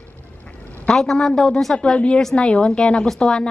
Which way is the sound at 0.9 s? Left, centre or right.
Centre.